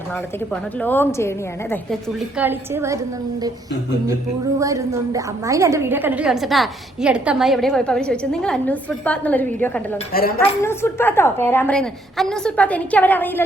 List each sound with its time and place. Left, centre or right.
0.5 s a woman's voice: centre
10.1 s a woman's voice: left
10.6 s a woman's voice: centre